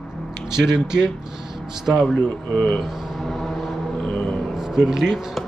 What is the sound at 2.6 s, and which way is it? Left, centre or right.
Speech, left.